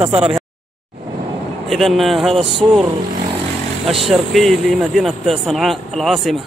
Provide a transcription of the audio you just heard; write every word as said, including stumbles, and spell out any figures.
صار بها. إذن هذا السور الشرقي لمدينة صنعاء العاصمة.